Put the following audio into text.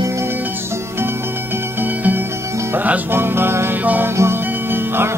As one by one our